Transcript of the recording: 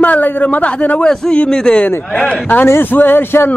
Maa layidhi madaxdiina waa isu yimideene aan iswehelshanno.